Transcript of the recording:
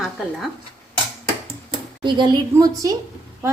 ಹಾಕಲ್ಲ. ಈಗ ಲಿಡ್ ಮುಚ್ಚಿ.